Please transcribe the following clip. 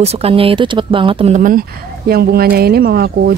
Busukannya itu cepet banget teman-teman. Yang bunganya ini mau aku